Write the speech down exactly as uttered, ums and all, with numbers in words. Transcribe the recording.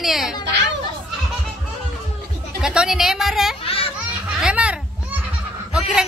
Ini. Katoni Neymar ya? Neymar. Oh, kira.